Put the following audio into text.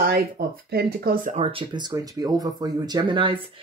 Five of Pentacles, the hardship is going to be over for you, Geminis.